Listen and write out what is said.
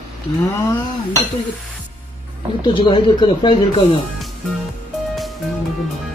아, 이것도 저거 해야 될 거냐, 프라이 될 거 아니야. 맞아.